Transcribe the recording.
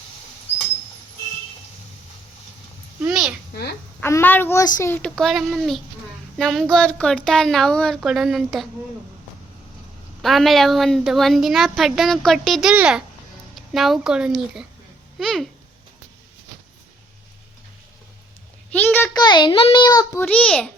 Mummy, ಅಮ್ಮಾರ್ಗೋಸ ಇಟ್ಟು ಕೊಡ mummy. ನಮಗೂ ಅವ್ರು ಕೊಡ್ತಾರೆ, ನಾವು ಅವ್ರು ಕೊಡೋಣಂತ. ಆಮೇಲೆ ಒಂದಿನ ಪಡ್ಡನ ಕೊಟ್ಟಿದ್ದಿಲ್ಲ, ನಾವು ಕೊಡೋಣ ಈಗ. ಹಿಂಗಕ್ಕ ಏನ್ ಮಮ್ಮಿ ಇವ ಪುರಿ?